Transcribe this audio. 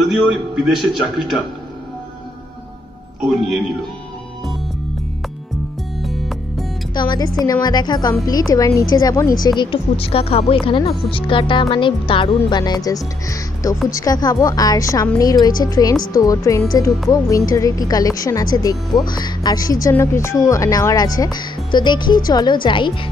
যদিও ওই বিদেশের চাকরিটা ও নিয়ে নিল। তো আমাদের সিনেমা দেখা কমপ্লিট, এবার নিচে যাব, নিচে গিয়ে একটু ফুচকা খাবো। এখানে না ফুচকাটা মানে দারুণ বানায় জাস্ট। তো ফুচকা খাবো। আর সামনেই রয়েছে ট্রেন্ডস, তো ট্রেন্ডসে ঢুকবো, উইন্টারের কি কালেকশন আছে দেখবো, আর শীত জন্য কিছু নেওয়ার আছে, তো দেখি চলো যাই।